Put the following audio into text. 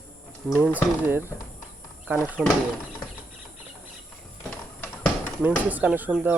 Main সুইচের connection দিয়ে। Main switch connection দেওয়া।